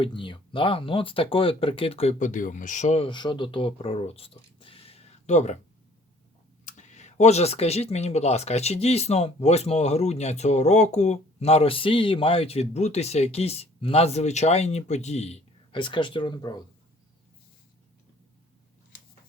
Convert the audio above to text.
Днів. Да? Ну, от з такою от прикидкою подивимось, що до того пророцтва. Добре. Отже, скажіть мені, будь ласка, а чи дійсно 8 грудня цього року на Росії мають відбутися якісь надзвичайні події? Хай скажуть руни правду.